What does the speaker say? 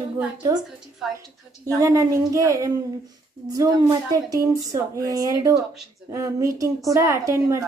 ಗೊತ್ತು. ಈಗ ನಾನು ನಿಮಗೆ ಝೂಮ್ ಮತ್ತು ಟೀಮ್ಸ್ ಎರಡು ಮೀಟಿಂಗ್ ಕೂಡ ಅಟೆಂಡ್ ಮಾಡ್ತೀನಿ.